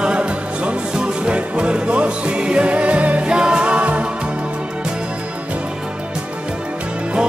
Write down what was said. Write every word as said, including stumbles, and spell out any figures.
Son sus recuerdos y ella.